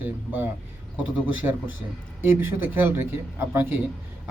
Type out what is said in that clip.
বা কতটুকু শেয়ার করছে, এই বিষয়টা খেয়াল রেখে আপনাকে।